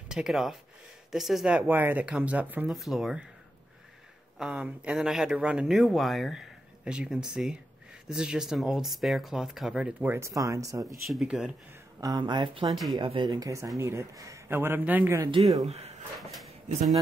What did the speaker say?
Take it off. This is that wire that comes up from the floor. And then I had to run a new wire, as you can see. This is just some old spare cloth cover where it's fine, so it should be good. I have plenty of it in case I need it. And what I'm then going to do is I'm then